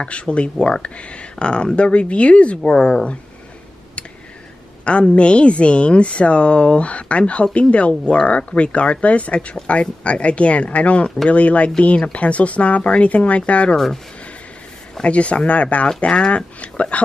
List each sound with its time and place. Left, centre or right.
0.0 s speech: left
2.6 s speech: left
4.8 s speech: left
15.0 s speech: left